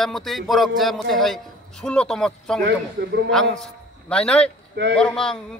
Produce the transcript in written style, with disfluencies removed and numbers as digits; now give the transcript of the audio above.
Mwtwi borok je mwtwi hai 16tomo chongwi tongo. Ang nainai borokno ang.